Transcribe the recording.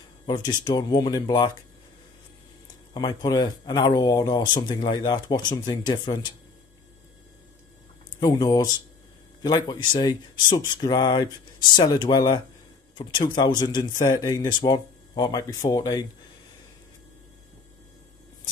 What I've just done, Woman in Black. I might put an arrow on or something like that. Watch something different. Who knows? If you like what you see, subscribe. Cellar Dweller from 2013, this one. Or it might be 14.